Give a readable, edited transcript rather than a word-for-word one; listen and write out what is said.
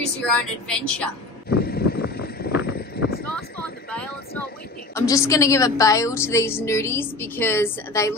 Choose your own adventure. It's nice behind the bale, it's not windy. I'm just gonna give a bail to these nudies because they